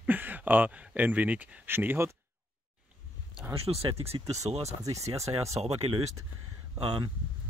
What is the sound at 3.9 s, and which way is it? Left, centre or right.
Speech, right.